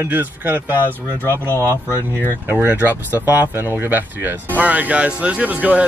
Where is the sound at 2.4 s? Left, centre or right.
Right.